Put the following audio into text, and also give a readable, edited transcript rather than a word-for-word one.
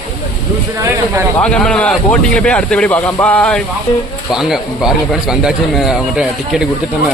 வாங்க, நம்ம போட்டிங்கில் போய் அடுத்த வீடியோ பார்க்கலாம். பாய். வாங்க பாருங்க ஃப்ரெண்ட்ஸ், வந்தாச்சு. அவங்ககிட்ட டிக்கெட் கொடுத்துட்டு நம்ம.